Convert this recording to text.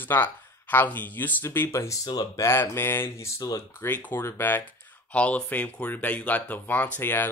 Not how he used to be, but he's still a bad man. He's still a great quarterback, Hall of Fame quarterback. You got Davante.